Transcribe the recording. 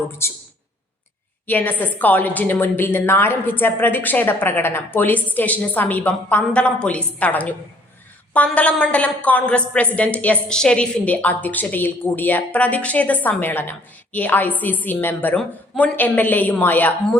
ആരോപിച്ചു. NSS കോളേജിന് മുൻപിൽ നിന്ന് ആരംഭിച്ച പ്രതിഷേധ പ്രകടനം പോലീസ് സ്റ്റേഷന് സമീപം പന്തളം പോലീസ് തടഞ്ഞു. പന്തളം മണ്ഡലം കോൺഗ്രസ് പ്രസിഡന്റ് എസ് ഷെരീഫിന്റെ അധ്യക്ഷതയിൽ കൂടിയ പ്രതിഷേധ സമ്മേളനം AICC മെമ്പറും മുൻ MLA-യുമായ.